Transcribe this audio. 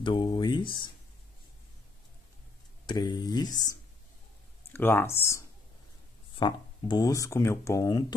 2, 3, laço. Busco meu ponto.